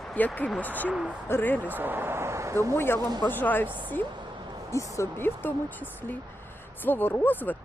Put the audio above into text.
якимось чином реалізовувати. Тому я вам бажаю всім, і собі в тому числі, слово розвиток.